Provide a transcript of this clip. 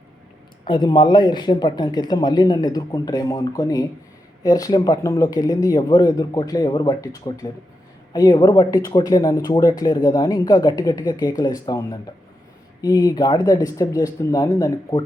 అది మళ్ళీ యెరూషలేం పట్టణానికి వెళ్తే మళ్ళీ నన్ను ఎదుర్కొంటారేమో అనుకొని యెరూషలేం పట్టణంలోకి వెళ్ళింది. ఎవరు ఎదుర్కోవట్లే, ఎవరు పట్టించుకోవట్లేదు. అయ్యో ఎవరు పట్టించుకోవట్లే, నన్ను చూడట్లేరు కదా అని ఇంకా గట్టి గట్టిగా కేకలేస్తూ ఉందంట. ఈ గాడిద డిస్టర్బ్ చేస్తుందా అని దాన్ని కొట్టి.